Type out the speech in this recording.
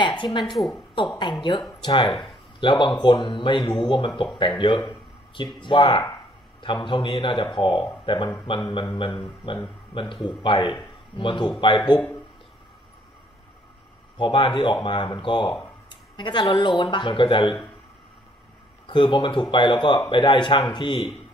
แบบที่มันถูกตกแต่งเยอะ ใช่ แล้วบางคนไม่รู้ว่ามันตกแต่งเยอะ คิดว่าทำเท่านี้น่าจะพอ แต่มันถูกไป มันถูกไปปุ๊บ พอบ้านที่ออกมามันก็ มันก็จะล้นๆปะ มันก็จะ คือพอมันถูกไปเราก็ไปได้ช่างที่